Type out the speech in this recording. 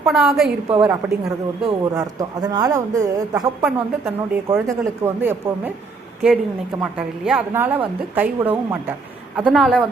தகப்பனாக இருப்பவர் அப்படிங்கிறது வந்து ஒரு அர்த்தம். அதனால் வந்து தகப்பன் வந்து தன்னுடைய குழந்தைகளுக்கு வந்து எப்போவுமே கேடு நினைக்க மாட்டார் இல்லையா? அதனால் வந்து கைவிடவும் மாட்டார். அதனால் வந்து.